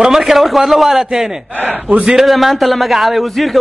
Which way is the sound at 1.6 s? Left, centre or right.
Right.